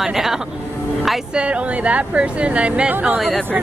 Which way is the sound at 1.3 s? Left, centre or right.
Centre.